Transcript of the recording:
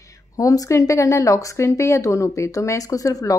Home screen पे करना है, लॉक स्क्रीन पे या दोनों पे। तो मैं इसको सिर्फ लॉक